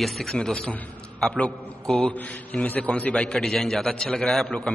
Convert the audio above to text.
BS6 में। दोस्तों आप लोग को इनमें से कौन सी बाइक का डिज़ाइन ज़्यादा अच्छा लग रहा है आप लोग।